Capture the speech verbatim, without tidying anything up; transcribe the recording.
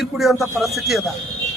ಕುಡಿಯುವಂಥ ಪರಿಸ್ಥಿತಿ ಅದ.